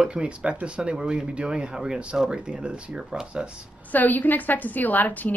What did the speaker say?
What can we expect this Sunday? What are we going to be doing, and how are we going to celebrate the end of this year process? So you can expect to see a lot of teenagers.